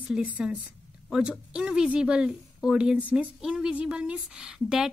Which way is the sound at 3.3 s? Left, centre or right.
Centre.